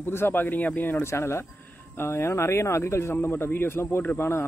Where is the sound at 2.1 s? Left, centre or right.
Left.